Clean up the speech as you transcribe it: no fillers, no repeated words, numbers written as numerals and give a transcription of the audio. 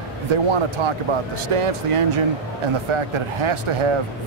They want to talk about the stance, the engine, and the fact that it has to have